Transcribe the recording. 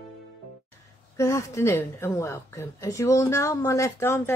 Good afternoon and welcome. As you all know, my left arm's